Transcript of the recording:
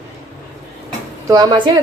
તો આમાં છે ને.